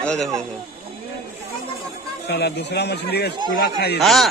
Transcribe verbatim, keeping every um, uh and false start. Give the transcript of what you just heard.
साला दूसरा मछली का पूरा खा। हाँ।